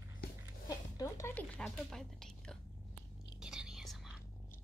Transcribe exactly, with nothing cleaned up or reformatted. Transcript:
Hey, don't try to grab her by the tail. Get an A S M R.